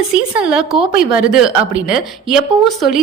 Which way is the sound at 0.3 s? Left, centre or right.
Centre.